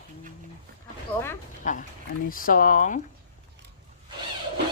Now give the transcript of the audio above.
ครับผม ค่ะ อันนี้สอง